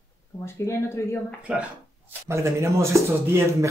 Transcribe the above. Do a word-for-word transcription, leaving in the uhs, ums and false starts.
Como escribía en otro idioma. Claro. Vale, terminamos estos diez.